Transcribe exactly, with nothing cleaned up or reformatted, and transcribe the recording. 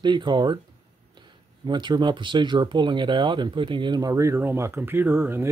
D card. Went through my procedure of pulling it out and putting it in my reader on my computer, and